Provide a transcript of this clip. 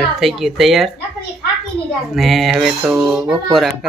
થઈ ગયું તૈયાર ને હવે તો બપોરા.